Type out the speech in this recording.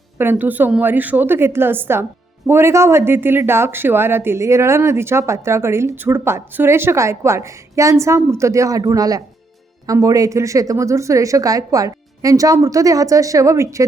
परंतु सोमवारी शोध घेतला असता गोरेगाव हद्दीतील डाक शिवारातील येरळा नदीच्या पात्राकडील झुडपात सुरेश गायकवाड यांचा मृतदेह आढळून आला. आंबोडे येथील शेतमजूर सुरेश गायकवाड यांच्या मृतदेहाचं शवविच्छेदन.